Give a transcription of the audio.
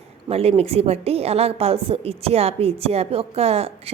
మళ్ళీ మిక్సీ పట్టి అలా పల్స్ ఇచ్చి ఆపి ఇచ్చి ఆపి ఒక్క.